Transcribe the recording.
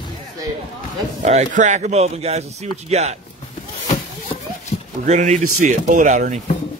All right, crack them open, guys. Let's see what you got. We're going to need to see it. Pull it out, Ernie.